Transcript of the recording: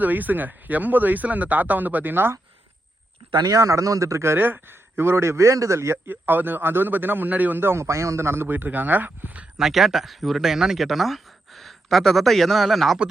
வயசுங்க, 80 வயசில் இந்த தாத்தா வந்து பார்த்தீங்கன்னா தனியாக நடந்து வந்துட்டு இருக்காரு. இவருடைய வேண்டுதல் அது வந்து பார்த்தீங்கன்னா முன்னாடி வந்து அவங்க பையன் வந்து நடந்து போயிட்டு இருக்காங்க. நான் கேட்டேன் இவர்கிட்ட என்னன்னு கேட்டேன்னா, தாத்தா தாத்தா எதனால் 40